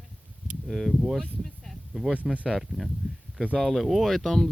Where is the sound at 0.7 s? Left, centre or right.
Centre.